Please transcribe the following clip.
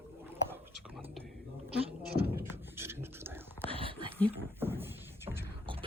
지금 안 돼. 출연료 주나요? 아니요.